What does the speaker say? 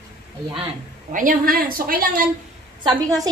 Ayan. Kuha niya ha. So, kailangan, sabi nga sa